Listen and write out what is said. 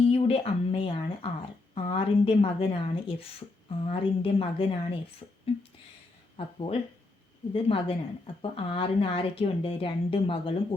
യുടെ അമ്മയാണ് ആർ, ആറിന്റെ മകനാണ് എഫ്, ആറിന്റെ മകനാണ് എഫ്. അപ്പോൾ ഇത് മകനാണ്. അപ്പോൾ ആറിന് ആരൊക്കെയുണ്ട്? രണ്ട് മകളും.